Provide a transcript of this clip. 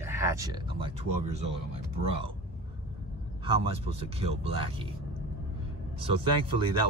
A hatchet. I'm like 12 years old. I'm like, bro, how am I supposed to kill Blackie? So thankfully that